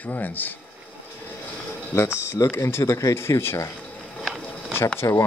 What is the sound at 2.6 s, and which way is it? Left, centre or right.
Speech, left.